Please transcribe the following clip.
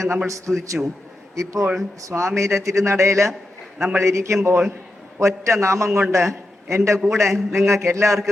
നമ്മൾ സ്തുതിച്ചു. ഇപ്പോൾ സ്വാമിയുടെ തിരുനടയിൽ നമ്മൾ ഇരിക്കുമ്പോൾ ഒറ്റ നാമം കൊണ്ട് എന്റെ കൂടെ നിങ്ങൾക്ക് എല്ലാവർക്കും.